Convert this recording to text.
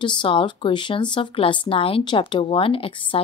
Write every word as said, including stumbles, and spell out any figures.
To solve questions of class nine, chapter one, exercise.